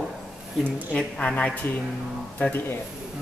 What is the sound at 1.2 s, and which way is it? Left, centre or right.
Speech, centre.